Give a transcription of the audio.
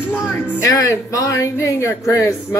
And finding a Christmas.